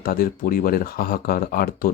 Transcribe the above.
তাদের পরিবারের হাহাকার আর্ত।